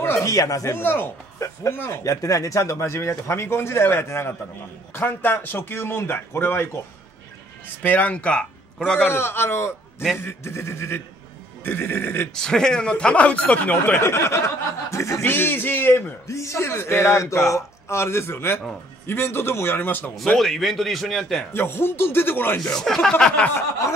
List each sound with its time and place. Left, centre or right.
0.2 s speech: left
0.7 s speech: left
2.0 s speech: left
7.8 s a man's voice: left
9.1 s speech: left
12.4 s speech: centre
14.0 s speech: left
15.2 s speech: left
16.3 s speech: left
20.3 s a man's voice: centre
21.5 s speech: left
22.6 s speech: centre